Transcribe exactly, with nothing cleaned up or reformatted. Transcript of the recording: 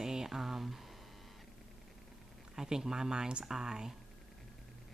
A, um, I think My Mind's Eye.